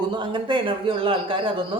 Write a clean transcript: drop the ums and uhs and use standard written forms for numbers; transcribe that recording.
അങ്ങനത്തെ എനർജി ഉള്ള ആൾക്കാർ അതൊന്ന്.